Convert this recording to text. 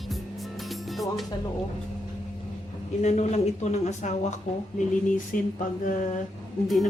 Ito ang sa loob. Inano lang ito ng asawa ko, lilinisin pag hindi na.